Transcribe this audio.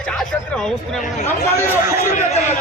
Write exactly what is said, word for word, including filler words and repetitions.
ನಮ್ಮ.